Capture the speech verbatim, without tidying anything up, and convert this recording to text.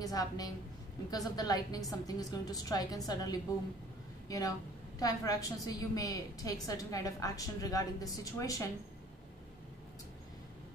Is happening because of the lightning, something is going to strike and suddenly boom, you know, time for action. So you may take certain kind of action regarding the situation.